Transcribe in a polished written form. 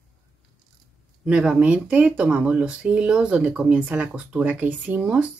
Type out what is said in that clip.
Nuevamente tomamos los hilos donde comienza la costura que hicimos.